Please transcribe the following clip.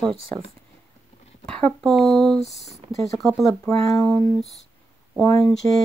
Sorts of purples. There's a couple of browns, oranges.